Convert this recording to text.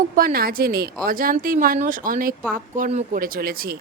বা না জেনে অজান্তেই মানুষ অনেক পাপকর্ম করে চলেছে।